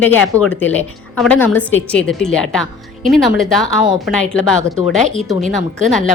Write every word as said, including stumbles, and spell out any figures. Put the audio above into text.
Gap കൊടുത്തില്ലേ, അവിടെ നമ്മൾ സ്റ്റിച്ച് ചെയ്തിട്ടില്ല കേട്ടോ. ഇനി നമ്മളിതാ ആ ഓപ്പൺ ആയിട്ടുള്ള ഭാഗത്തൂടെ ഈ തുണി നമുക്ക് നല്ല